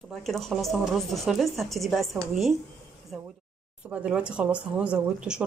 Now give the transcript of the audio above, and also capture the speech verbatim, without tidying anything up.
بقى كده خلاص اهو الرز خلص، هبتدي بقى اسويه، ازوده. بصوا بقى دلوقتي خلاص اهو زودته شوربة.